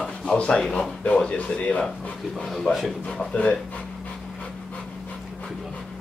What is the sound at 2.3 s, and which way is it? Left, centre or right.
Speech, centre.